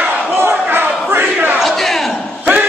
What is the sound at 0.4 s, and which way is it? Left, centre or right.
Crowd, right.